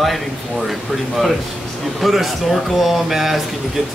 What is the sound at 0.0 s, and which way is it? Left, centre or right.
Speech, centre.